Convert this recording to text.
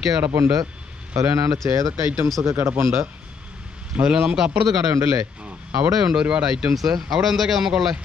കിടപ്പുണ്ട്. അതുപോലെ തന്നെ ചേതക്ക ഐറ്റംസ് ഒക്കെ കിടപ്പുണ്ട്. അതുപോലെ നമുക്ക് അപ്പുറത്ത് കടയുണ്ടല്ലേ, അവിടെയുണ്ട് ഒരുപാട് ഐറ്റംസ്. അവിടെ എന്തൊക്കെയാണ് നമുക്കുള്ളത്?